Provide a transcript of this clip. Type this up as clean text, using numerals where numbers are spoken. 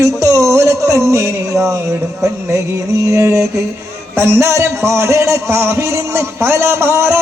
തോലക്കണ്ണിനെ ആടും കണ്ണകി നീയഴക്. തന്നാരം പാടണ കാവിലിന്ന് കലമാറ.